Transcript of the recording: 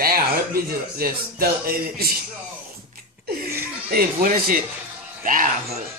Down. That bitch just stuck in it. Hey, boy, that shit down. Huh?